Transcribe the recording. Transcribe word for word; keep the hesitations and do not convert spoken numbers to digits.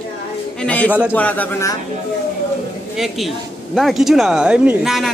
মাসি ভালো আছেন? করা যাবে না। এ কি? না কিছু না, এমনি। না না।